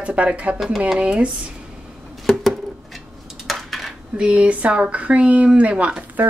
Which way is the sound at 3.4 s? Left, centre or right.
Centre.